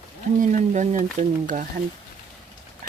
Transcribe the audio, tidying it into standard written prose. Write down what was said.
언니는 몇 년 전인가 한.